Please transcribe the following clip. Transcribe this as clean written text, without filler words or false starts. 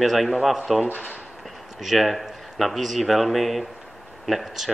Je zajímavá v tom, že nabízí velmi neotřelý.